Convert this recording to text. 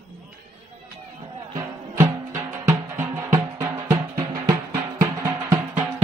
(no speech)